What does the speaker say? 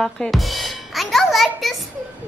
Bakit? I don't like this.